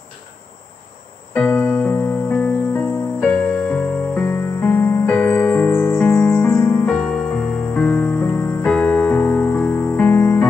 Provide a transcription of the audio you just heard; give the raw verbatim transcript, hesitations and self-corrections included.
(no speech)